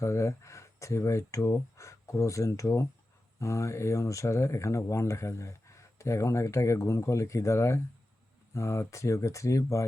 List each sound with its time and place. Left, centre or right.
0.0 s speech: left